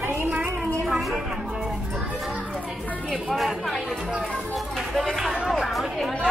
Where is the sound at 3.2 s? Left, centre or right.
Centre.